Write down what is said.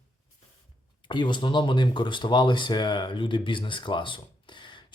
І в основному ним користувалися люди бізнес-класу.